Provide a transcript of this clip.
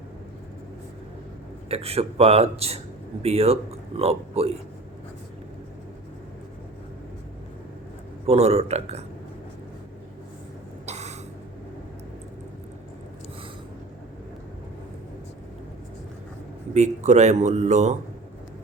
105 বিয়োগ 90, 15 টাকা। বিক্রয় মূল্য।